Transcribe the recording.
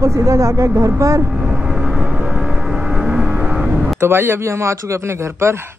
सीधा जाकर घर पर। तो भाई अभी हम आ चुके अपने घर पर।